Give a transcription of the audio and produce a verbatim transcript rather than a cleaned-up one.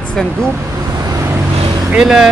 صندوق إلى.